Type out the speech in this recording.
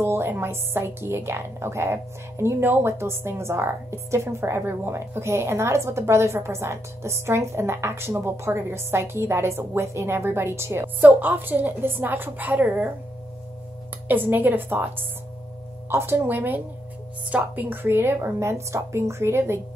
And my psyche again, okay? And you know what those things are. It's different for every woman, okay? And that is what the brothers represent, the strength and the actionable part of your psyche that is within everybody too. So often this natural predator is negative thoughts. Often women stop being creative, or men stop being creative. They